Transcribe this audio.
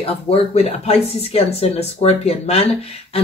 I've worked with a Pisces, Cancer, and a Scorpion man, and